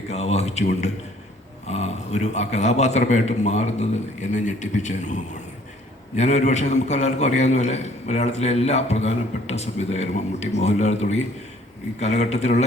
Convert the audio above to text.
ആവാഹിച്ചുകൊണ്ട് ആ കഥാപാത്രമായിട്ട് മാറുന്നത് എന്നെ ഞെട്ടിപ്പിച്ച അനുഭവമാണ്. ഞാൻ ഒരുപക്ഷെ നമുക്കെല്ലാവർക്കും അറിയാവുന്ന പോലെ മലയാളത്തിലെ എല്ലാ പ്രധാനപ്പെട്ട സംവിധായകരും, മമ്മൂട്ടി, മോഹൻലാൽ തുടങ്ങി ഈ കാലഘട്ടത്തിലുള്ള.